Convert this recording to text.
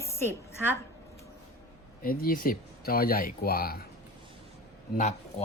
10ครับ S20 จอใหญ่กว่า หนักกว่า